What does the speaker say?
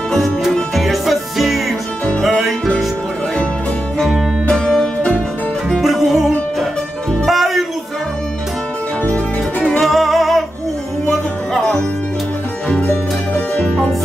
Os mil dias vazios em que esperei por ti. Pergunta à ilusão, na rua do caso, ao